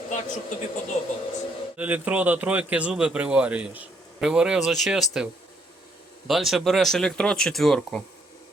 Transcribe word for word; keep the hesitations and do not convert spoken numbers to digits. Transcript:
Так, щоб тобі подобалось. Електрода тройки зуби приварюєш. Приварив, зачистив. Далі береш електрод четверку.